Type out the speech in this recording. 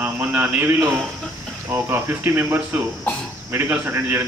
మొన్న నేవీలో ఒక 50 members medicals attend చేయడం.